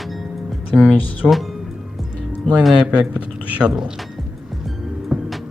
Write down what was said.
W tym miejscu. No i najlepiej, jakby to tu siadło.